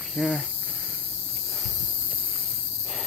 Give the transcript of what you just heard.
Here.